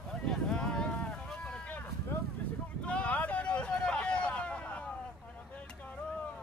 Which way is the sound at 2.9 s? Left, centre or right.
Left.